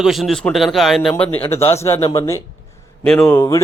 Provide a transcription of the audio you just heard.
విషయం తీసుకుంటే కనుక ఆయన నెంబర్ని, అంటే దాస్ గారి నెంబర్ని నేను వీడియో